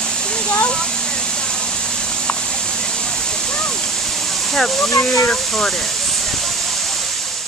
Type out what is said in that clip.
Can we go? How beautiful it is.